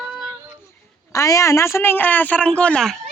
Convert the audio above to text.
Ayan, nasa na yung saranggola?